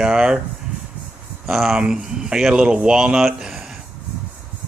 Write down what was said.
Are. I got a little walnut.